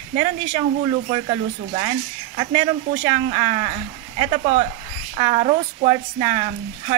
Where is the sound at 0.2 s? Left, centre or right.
Centre.